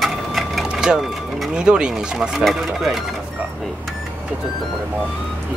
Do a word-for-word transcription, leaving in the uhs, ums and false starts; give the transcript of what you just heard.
じゃあ緑にしますか。緑くらいにしますか。はい。じゃあちょっとこれも。